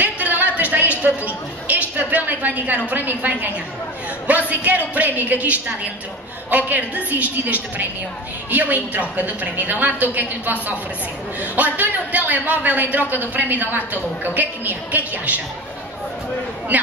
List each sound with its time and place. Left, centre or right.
0.0 s a sound: right
2.9 s a man's voice: right
16.7 s a man's voice: right